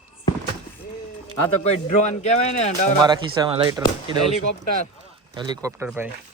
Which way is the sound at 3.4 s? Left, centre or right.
Centre.